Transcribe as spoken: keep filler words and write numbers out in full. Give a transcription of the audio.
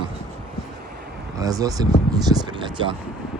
Але зовсім інше сприйняття.